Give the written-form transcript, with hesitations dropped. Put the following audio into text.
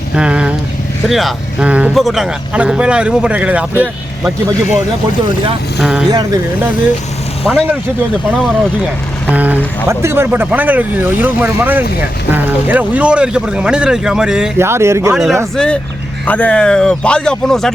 சரியா? குப்பை கொட்டுறாங்க. ஆனால் குப்பையெல்லாம் ரிமூவ் பண்ணுறது கிடையாது. அப்படியே மக்கி மக்கி போக வேண்டியதான், கொளுத்த வேண்டியதான். இதான் நடந்தது. ரெண்டாவது பணங்கள் விஷயத்துக்கு வந்து பணம் வர வச்சுங்க, 10க்கு மேற்பட்ட பணங்கள் இருக்குங்க, 20க்கு மேற்பட்ட மரங்கள் இருக்குங்க. எல்லாம் உயிரோடு எரிக்கப்படுதுங்க, மனிதர் எரிக்கிற மாதிரி. யார் எரிக்கிறது? மாநில அரசு அதை பாதுகாப்புன்னு ஒரு சட்டம்.